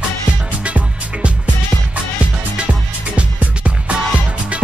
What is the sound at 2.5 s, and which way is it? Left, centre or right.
Music, right.